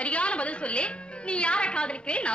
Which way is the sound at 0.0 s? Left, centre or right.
Left.